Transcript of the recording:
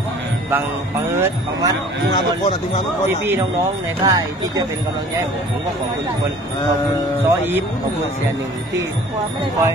บางเอิร์ธบางมัด ทีมงานทุกคนอ่ะทีมงานทุกคน พี่ๆน้องๆในค่ายที่ช่วยเป็นกำลังใจให้ผมผมก็ขอบคุณทุกคนขอบคุณซออีฟขอบคุณเสียหนึ่งที่ คอย